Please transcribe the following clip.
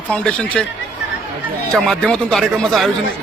फाउंडेशनच्या माध्यमातून कार्यक्रमाचं आयोजन.